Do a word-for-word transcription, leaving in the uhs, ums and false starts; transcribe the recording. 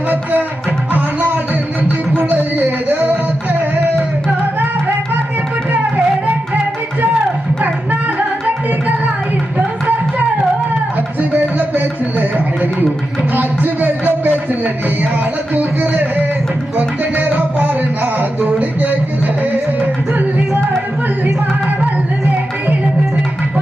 மச்சான், ஆனாலும் நெஞ்சுக்குள்ள ஏதோ ஆசை. நோகாம பார்த்துப்புட்ட வேறென்ன மிச்சம்? கண்ணால கட்டிக்கலாம் இன்னும் சச்சம். அச்சு வெள்ள பேச்சுல, I love you. அச்சு வெள்ள பேச்சுல நீ ஆள தூக்குறே. கொஞ்ச நேரம் பாரு, நான் தோடி கேக்குறேன். துள்ளி ஓடும் புள்ளி மான வல்லு வேட்டி இழுக்குது.